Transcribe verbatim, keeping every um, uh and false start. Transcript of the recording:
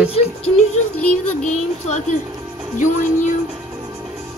Just, can you just leave the game so I can join you?